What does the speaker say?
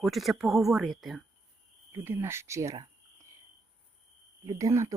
Хочеться поговорити. Людина щира, людина.